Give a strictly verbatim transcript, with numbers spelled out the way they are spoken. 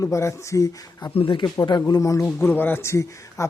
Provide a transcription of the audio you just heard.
বাড়াচ্ছি, আপনাদেরকে প্রোডাক্টগুলো, লোকগুলো বাড়াচ্ছি।